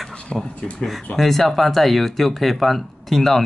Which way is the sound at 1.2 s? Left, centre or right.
Centre.